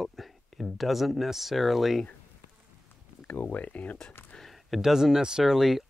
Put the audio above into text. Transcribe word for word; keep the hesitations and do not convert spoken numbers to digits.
It doesn't necessarily, go away, ant. It doesn't necessarily